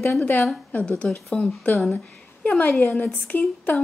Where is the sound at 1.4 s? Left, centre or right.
Left.